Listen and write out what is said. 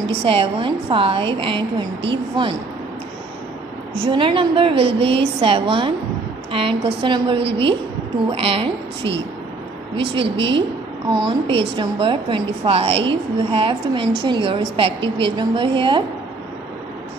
27, 5 and 21. Unit number will be 7 and question number will be 2 and 3, which will be on page number 25. You have to mention your respective page number here.